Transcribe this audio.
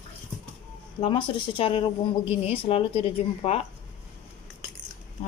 Lama sudah saya cari rebung begini, selalu tidak jumpa.